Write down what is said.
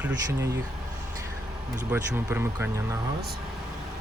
Включення їх. Ось бачимо перемикання на газ.